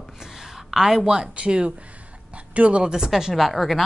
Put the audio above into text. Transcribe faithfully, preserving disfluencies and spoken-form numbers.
I want to do a little discussion about ergonomics.